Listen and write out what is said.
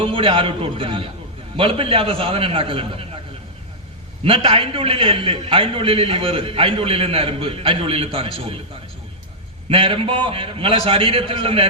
കൂടി ആരും ഇട്ട് കൊടുത്തിട്ടില്ല. ബൾബില്ലാത്ത സാധനം ഉണ്ടാക്കലുണ്ടോ? എന്നിട്ട് അതിന്റെ ഉള്ളിൽ എല്ല്, അതിന്റെ ഉള്ളിൽ ലിവർ, അതിന്റെ ഉള്ളിൽ നരമ്പ്, അതിന്റെ ഉള്ളിൽ തലച്ചോറ്. നരമ്പോ നിങ്ങളെ ശരീരത്തിലുള്ള.